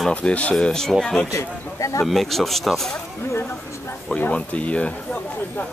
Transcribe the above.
Of this swap meet, the mix of stuff, or you want the.